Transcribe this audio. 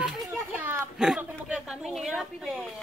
Como que camine rápido.